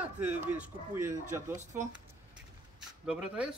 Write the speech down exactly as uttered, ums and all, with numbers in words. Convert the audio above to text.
Wiesz, kupuję dziadostwo. Dobre to jest?